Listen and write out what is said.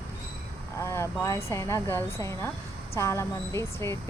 Boys అయినా girls అయినా చాలామంది స్లేట్.